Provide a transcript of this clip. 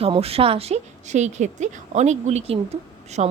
সমস্যা আসে, সেই ক্ষেত্রে অনেকগুলি কিন্তু।